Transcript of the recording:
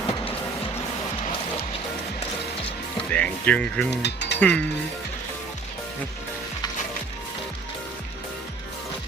แดงจึงครึ่ง